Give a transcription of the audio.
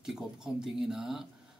Kikop khawm dingin ah.